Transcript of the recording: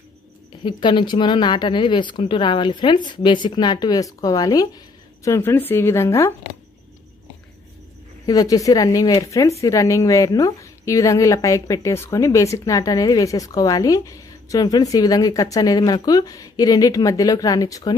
ఇక్కడ నుంచి మనం నాట్ అనేది వేసుకుంటూ రావాలి ఫ్రెండ్స్. బేసిక్ నాటు వేసుకోవాలి. చూడండి ఫ్రెండ్స్, ఈ విధంగా ఇది వచ్చేసి running wire friends. ఈ రన్నింగ్ వైర్ను ఈ విధంగా ఇలా పైకి పెట్టేసుకొని బేసిక్ not అనేది వేసేసుకోవాలి. చూడండి ఫ్రెండ్స్, ఈ విధంగా ఈ ఖర్చు అనేది మనకు ఈ రెండింటి మధ్యలోకి రానిచ్చుకొని.